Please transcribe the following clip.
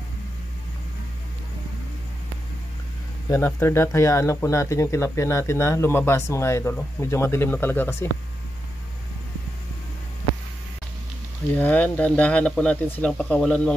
Yan, after that, hayaan lang po natin yung tilapia natin na lumabas mga idol. Medyo madilim na talaga kasi. Ayan, dahan-dahan na po natin silang pakawalan mga